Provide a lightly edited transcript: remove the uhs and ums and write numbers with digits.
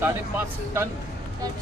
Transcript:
5.5 ton.